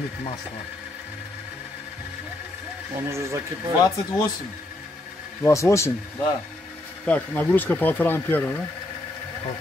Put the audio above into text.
Масло. Он уже закипает. 28. 28? Да. Так, нагрузка 1,5 ампера, да?